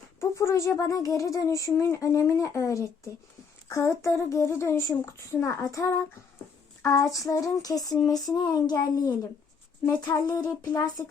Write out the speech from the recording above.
Bu proje bana geri dönüşümün önemini öğretti. Kağıtları geri dönüşüm kutusuna atarak ağaçların kesilmesini engelleyelim. Metalleri, plastik.